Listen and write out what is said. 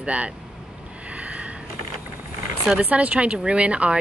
That. So the sun is trying to ruin our